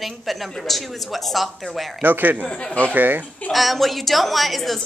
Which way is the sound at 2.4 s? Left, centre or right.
Centre.